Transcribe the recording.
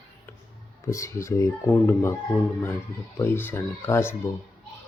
પછી જોઈએ કુંડમાં પૈસા ને કાચબો.